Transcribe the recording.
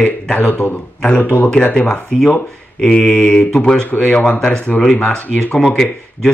Dalo todo, dalo todo, quédate vacío, tú puedes aguantar este dolor y más. Y es como que yo.